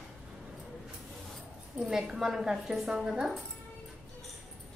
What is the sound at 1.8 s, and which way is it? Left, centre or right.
A woman's voice, centre.